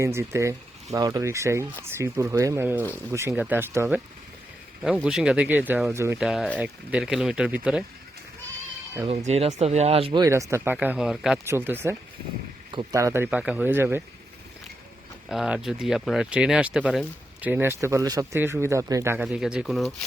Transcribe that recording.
সিএনজিতে বা অটোরিকশায় শ্রীপুর হয়ে গোসিঙ্গাতে আসতে হবে। এবং গোসিঙ্গা থেকে এটা জমিটা 1-1.5 কিলোমিটার ভিতরে। এবং যেই রাস্তা দিয়ে আসবো এই রাস্তা পাকা হওয়ার কাজ চলতেছে, খুব তাড়াতাড়ি পাকা হয়ে যাবে। আর যদি আপনারা ট্রেনে আসতে পারেন, ট্রেনে আসতে পারলে সব থেকে সুবিধা, আপনি ঢাকা থেকে যে কোনো